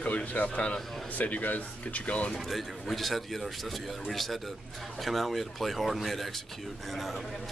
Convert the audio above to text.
Coaching staff kind of said you guys get you going. We just had to get our stuff together. We just had to come out, we had to play hard, and we had to execute. And